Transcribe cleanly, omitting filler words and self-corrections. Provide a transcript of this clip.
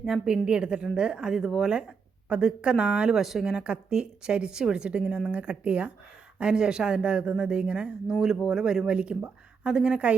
ഞാൻ പിണ്ടി എടുത്തിട്ടുണ്ട്. അതിതുപോലെ പതുക്കെ നാല് വശം ഇങ്ങനെ കത്തി ചരിച്ച് പിടിച്ചിട്ട് ഇങ്ങനെ ഒന്നങ്ങ് കട്ട് ചെയ്യുക. അതിന് ശേഷം അതിന്റെ അകത്തുനിന്ന് ഇതിങ്ങനെ നൂല് പോലെ വരും വലിക്കുമ്പോൾ. അതിങ്ങനെ കൈ.